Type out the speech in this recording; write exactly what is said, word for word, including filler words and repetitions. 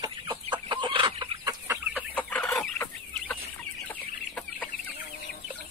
(no speech)